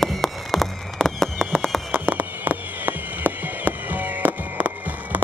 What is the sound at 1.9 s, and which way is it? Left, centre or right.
Fireworks, right.